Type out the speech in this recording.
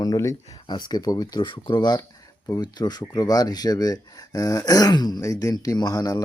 মণ্ডলী, আজকে পবিত্র শুক্রবার। পবিত্র শুক্রবার হিসেবে এই দিনটি মহান আল্লাহ।